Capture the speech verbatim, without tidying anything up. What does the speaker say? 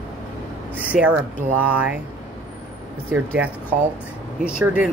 Sarah Bly with your death cult. You sure didn't.